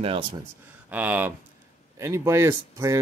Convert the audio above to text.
Announcements. Anybody that's planning